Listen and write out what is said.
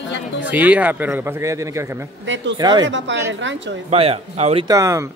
Sí, hija, pero lo que pasa es que ella tiene que cambiar. De tus sobres va a pagar el rancho. Vaya, ahorita.